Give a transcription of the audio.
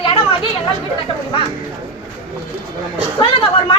இடம் வாங்கி எங்களால் வீடு கட்ட முடியுமா? சொல்லுங்க. ஒரு.